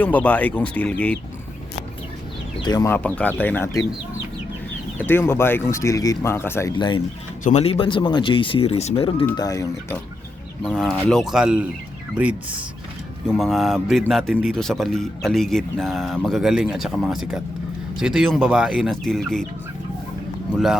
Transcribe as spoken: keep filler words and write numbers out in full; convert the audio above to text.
Yung babae kong steel gate. Ito yung mga pangkatay natin. Ito yung babae kong steel gate, mga ka-sideline. So maliban sa mga J-series, meron din tayong ito, mga local breeds. Yung mga breed natin dito sa pali- paligid na magagaling at saka mga sikat. So ito yung babae na steel gate. Mula